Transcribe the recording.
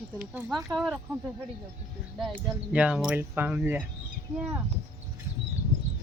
તો વાંકા વાળો ખંભે ચડી જાવ પછી ડાય ચાલુ. જ્યાં ઓઇલ પામ છે. ક્યાં?